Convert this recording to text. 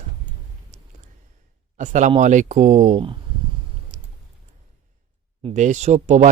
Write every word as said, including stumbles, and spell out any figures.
আসসালামু আলাইকুম। দেশ ও প্রবাস।